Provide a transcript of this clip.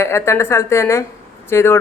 എത്തേണ്ട സ്ഥലത്ത് തന്നെ ചെയ്ത്.